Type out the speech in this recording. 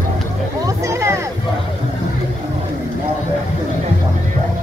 Awesome.